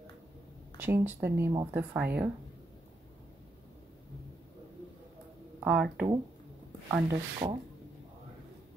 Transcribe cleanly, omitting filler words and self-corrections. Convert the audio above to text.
Change the name of the file R2 underscore.